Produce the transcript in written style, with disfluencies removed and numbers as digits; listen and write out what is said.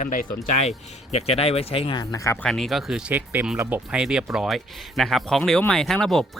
ท่านใดสนใจอยากจะได้ไว้ใช้งานนะครับคันนี้ก็คือเช็คเต็มระบบให้เรียบร้อยนะครับของเหลวใหม่ทั้งระบบ